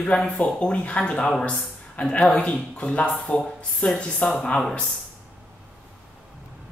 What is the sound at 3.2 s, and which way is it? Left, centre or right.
Speech, centre.